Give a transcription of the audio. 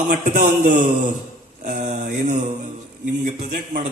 ಮಟ್ಟದ ಒಂದು ಏನು ನಿಮ್ಗೆ ಪ್ರೆಸೆಂಟ್ ಮಾಡೋದು.